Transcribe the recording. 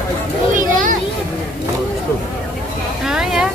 Ah, yeah.